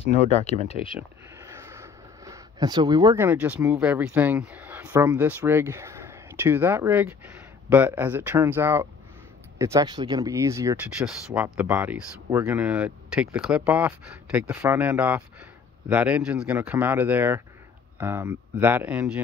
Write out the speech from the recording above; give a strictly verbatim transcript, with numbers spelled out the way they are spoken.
No documentation. And so we were gonna just move everything from this rig to that rig, but as it turns out, it's actually gonna be easier to just swap the bodies. We're gonna take the clip off, take the front end off. That engine's gonna come out of there. Um, that engine